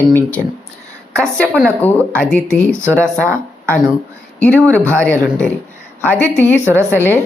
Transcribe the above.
జన్మించెను. కశ్యపునకు అదితి, సురస అను ఇరువురు భార్యలుండిరి. అదితి సురసలే.